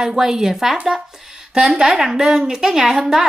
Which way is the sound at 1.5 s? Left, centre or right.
Centre.